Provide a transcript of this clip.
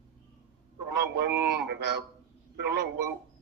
ลองเบิ่งนะครับ ลองเบิ่ง